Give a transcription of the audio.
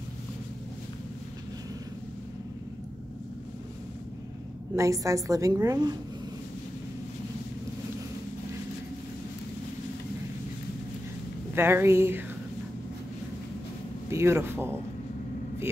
Nice size living room. Very beautiful.